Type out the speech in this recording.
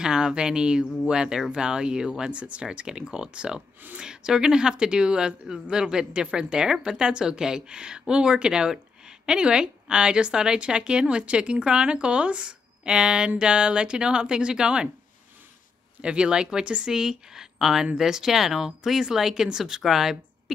Have any weather value once it starts getting cold. So we're going to have to do a little bit different there, but that's okay. We'll work it out. Anyway, I just thought I'd check in with Chicken Chronicles and let you know how things are going. If you like what you see on this channel, please like and subscribe.